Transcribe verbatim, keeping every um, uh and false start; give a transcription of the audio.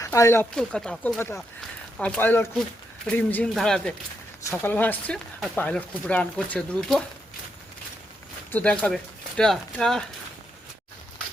I love Kolkata, Kolkata. R pilot খুব রিমঝিম ধারাতে সকাল ভাসছে, আর পাইলট খুব রান করছে দ্রুত। তো দেখাবে টা টা।